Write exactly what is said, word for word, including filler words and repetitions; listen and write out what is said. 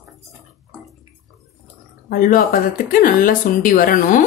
அல்வா பதத்துக்கு நல்லா சுண்டி வரணும்.